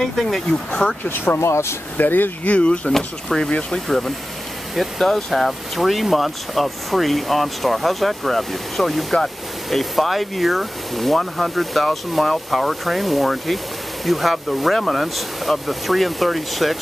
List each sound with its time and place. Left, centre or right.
0.1 s speech: centre
1.0 s speech: left
2.4 s speech: left
4.7 s speech: centre